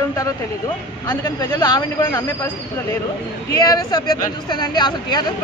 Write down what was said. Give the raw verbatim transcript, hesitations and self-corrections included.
ఉంటారో తెలీదు. అందుకని ప్రజలు ఆవిడని కూడా నమ్మే పరిస్థితిలో లేరు. టీఆర్ఎస్ అభ్యర్థులు చూస్తేనండి, అసలు టీఆర్ఎస్.